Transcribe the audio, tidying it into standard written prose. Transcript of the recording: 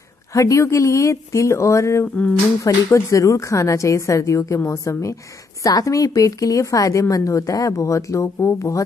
हड्डियों के लिए तिल और मूंगफली को जरूर खाना चाहिए सर्दियों के मौसम में। साथ में ये पेट के लिए फायदेमंद होता है। बहुत लोगों को बहुत।